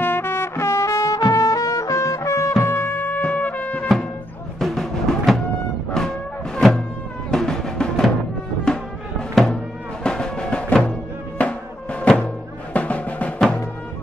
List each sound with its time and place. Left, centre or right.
0.0 s music: left
2.6 s music: left
4.6 s music: centre
9.3 s music: centre
10.0 s music: centre